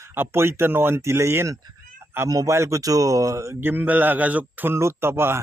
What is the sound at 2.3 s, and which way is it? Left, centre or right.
A man's voice, right.